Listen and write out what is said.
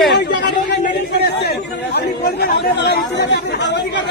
ওই জায়গাটা মেডিকেল করে এসেছেন। আপনি বলবেন আপনার উচিত আছে, আপনার অধিকার।